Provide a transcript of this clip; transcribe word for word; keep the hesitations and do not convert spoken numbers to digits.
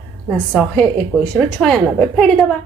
ନା ଶହେ ଏକୋଇଶରୁ ଛୟାନବେ ଫେଡ଼ିଦେବା।